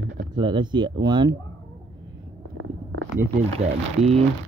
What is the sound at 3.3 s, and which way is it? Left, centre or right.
Speech, right.